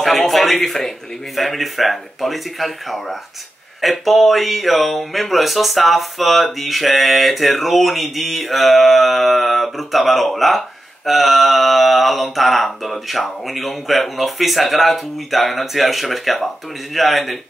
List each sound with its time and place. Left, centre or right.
0.0 s speech: centre